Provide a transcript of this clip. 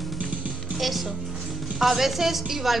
Eso. A veces iba al